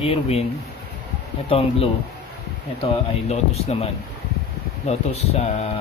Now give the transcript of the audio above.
Irwin, ito ang blue. Ito ay Lotus naman. Lotus.